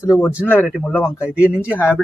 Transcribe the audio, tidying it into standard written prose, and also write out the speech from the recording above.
అసలు original variety ముళ్ళ వంకాయ. దీని నుంచి హైబ్రిడ్.